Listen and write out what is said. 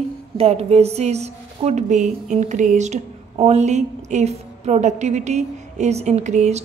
That wages could be increased only if productivity is increased.